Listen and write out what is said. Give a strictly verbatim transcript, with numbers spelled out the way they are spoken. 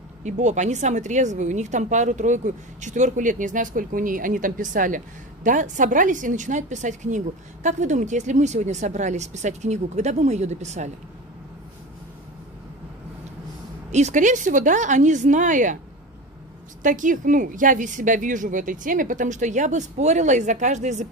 и Боб, они самые трезвые, у них там пару-тройку, четверку лет, не знаю, сколько у них они там писали, да, собрались и начинают писать книгу. Как вы думаете, если мы сегодня собрались писать книгу, когда бы мы ее дописали? И, скорее всего, да, они, зная таких, ну, я себя вижу в этой теме, потому что я бы спорила из-за каждой запятой.